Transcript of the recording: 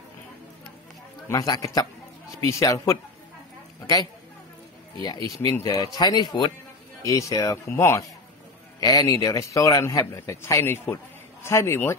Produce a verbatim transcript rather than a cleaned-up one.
Masak kecap, special food. Okay? Yeah, it means the Chinese food is uh, famous. Any the restaurant have the Chinese food. Chinese food.